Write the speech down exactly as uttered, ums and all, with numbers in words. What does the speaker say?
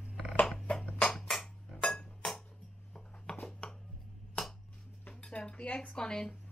So the egg's gone in.